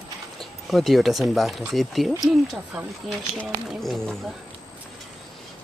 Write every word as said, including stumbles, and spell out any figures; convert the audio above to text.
कतिवटा छन् बाख्रा चाहिँ? यति हो? तिनवटा छ, उ त्यहाँ सानो एउटा।